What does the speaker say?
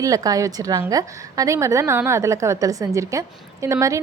காய வச்சிடுறாங்க. அதே மாதிரி தான் நானும் அதலக்காய் வத்தல் செஞ்சுருக்கேன். இந்த மாதிரி.